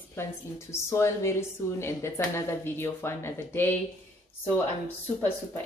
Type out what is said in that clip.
Plants into soil very soon, and that's another video for another day. So I'm super, super